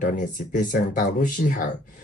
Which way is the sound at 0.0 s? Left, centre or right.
Left.